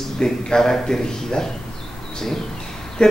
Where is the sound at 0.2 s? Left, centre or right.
Centre.